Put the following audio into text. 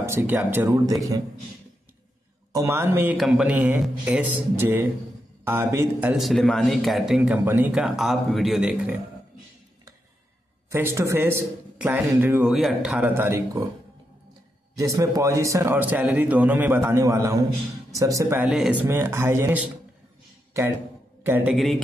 आपसे कि आप ज़रूर देखें। ओमान में ये कंपनी है SJ Abid Al Sulaimani catering company का आप वीडियो देख रहे हैं। Face to face client interview होगी 18 तारीख को, जिसमें पोजीशन और सैलरी दोनों में बताने वाला हूँ। सबसे पहले इसमें हाइजीनिस्ट कैटेगरी।